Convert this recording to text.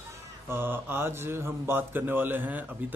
आज हम बात करने वाले हैं अभी।